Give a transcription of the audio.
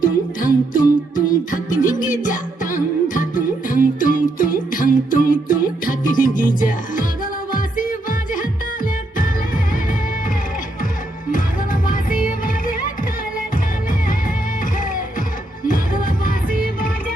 তুং ঢাং তুং তুং ঢাক ঢিঙ্গি যা, টাং ঢাতুং ঢাং তুং তুং ঢাং তুং তুং ঢাক ঢিঙ্গি যা। মাদল বাসি বাজে তালে তালে, মাদল বাসি বাজে তালে তালে, মাদল বাসি বাজে।